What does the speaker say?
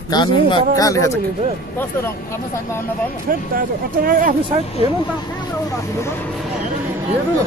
कानुनमा कहाँ लेखेको छ? कस्तो रङ? आफ्नो साइडमा आउन नपाउनु। आफ्नो साइड हेर्नु नि त, कहाँबाट आउनु भएको? हेर्नु न।